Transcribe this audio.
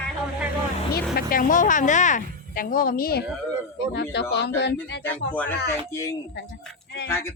มีบักแตงโมพร้อมเด้อแตงโมก็มี ครับเจ้าของเพิ่น แตงกวาและแตงจริง ใครก็